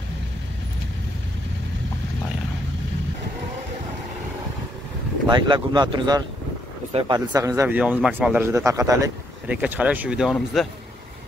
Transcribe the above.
Likelar gumlab turinglar. Do'stlar, поделиться qilinglar, videomizni maksimal darajada tarqataylik. Rekka chiqaraylik shu videomizni.